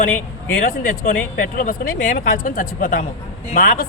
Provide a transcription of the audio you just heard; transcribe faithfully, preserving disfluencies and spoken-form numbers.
Kerosene తెచ్చుకొని, petrol పోసుకొని, మేము కాల్చుకొని చచ్చిపోతాము. మాకు.